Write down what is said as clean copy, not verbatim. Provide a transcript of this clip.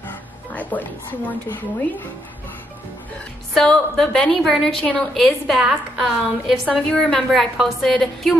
Hi buddies, you want to join? So the Benny Berner channel is back. If some of you remember, I posted a few